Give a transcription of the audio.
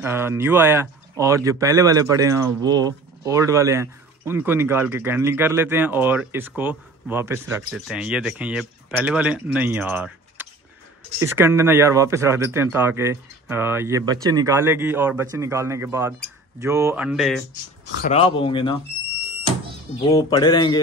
New आया और जो पहले वाले पड़े हैं वो ओल्ड वाले हैं, उनको निकाल के कैंडलिंग कर लेते हैं और इसको वापस रख देते हैं। ये देखें, ये पहले वाले नहीं यार, इसके अंडे ना यार वापस रख देते हैं ताकि ये बच्चे निकालेगी और बच्चे निकालने के बाद जो अंडे ख़राब होंगे ना वो पड़े रहेंगे।